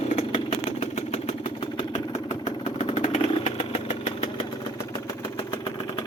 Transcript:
(no speech)